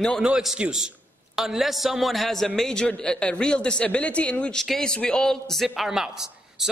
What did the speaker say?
No excuse. Unless someone has a real disability, in which case we all zip our mouths.